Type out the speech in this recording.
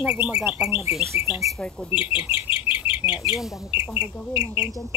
Na gumagapang na beans, i-transfer ko dito. Kaya yun, dami ko pang gagawin. Hanggang dyan.